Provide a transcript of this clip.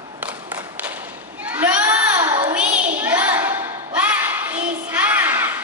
No, we don't. What is house?